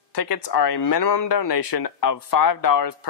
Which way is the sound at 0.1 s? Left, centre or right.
Left.